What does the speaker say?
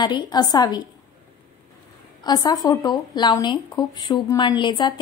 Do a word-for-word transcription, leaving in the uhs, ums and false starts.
असावी. असा फोटो लावणे खूप शुभ मानले जाते.